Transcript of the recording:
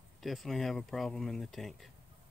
Definitely have a problem in the tank.